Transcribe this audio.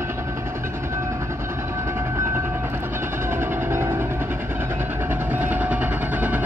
(no speech)